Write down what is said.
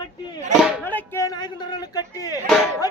ಕಟ್ಟಿ ನಡಕ್ಕೆ ನಾಯಕನನ್ನು ಕಟ್ಟಿ.